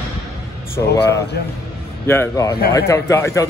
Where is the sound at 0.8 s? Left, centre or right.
Centre.